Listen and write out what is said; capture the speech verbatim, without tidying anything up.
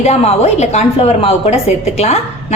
மைதா மாவோ இல்லை கார்ன்ஃப்ளவர் மாவு கூட சேர்த்துக்கலாம்.